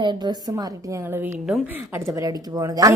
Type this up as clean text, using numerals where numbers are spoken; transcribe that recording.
Dress മാറിയിട്ട് ഞങ്ങൾ വീണ്ടും അടുത്ത പരിപാടിക്ക് പോകണം.